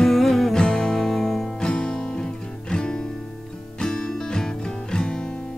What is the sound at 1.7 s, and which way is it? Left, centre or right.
Music, centre.